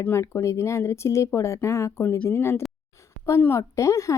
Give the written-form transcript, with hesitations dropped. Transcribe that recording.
ಮಾಡ್ಕೊಂಡಿದ್ದೀನಿ, ಅಂದರೆ ಚಿಲ್ಲಿ ಪೌಡರ್ನ ಹಾಕ್ಕೊಂಡಿದ್ದೀನಿ. ನಂತರ ಒಂದು ಮೊಟ್ಟೆ.